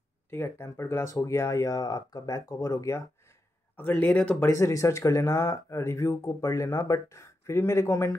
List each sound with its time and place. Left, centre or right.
0.3 s speech: left
3.7 s a man's voice: left
4.5 s speech: left